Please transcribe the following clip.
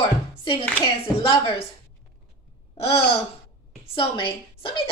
Single Cancer lovers. Oh, soulmate. Soulmate.